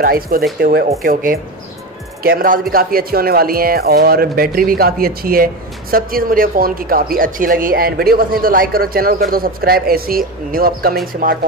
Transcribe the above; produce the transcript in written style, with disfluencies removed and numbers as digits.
Price को देखते हुए okay okay. Cameras भी काफ़ी अच्छी होने वाली हैं और बैटरी भी काफ़ी अच्छी है। सब चीज़ मुझे फ़ोन की काफ़ी अच्छी लगी। एंड वीडियो पसंद है तो लाइक करो, चैनल कर दो सब्सक्राइब ऐसी new upcoming smartphone.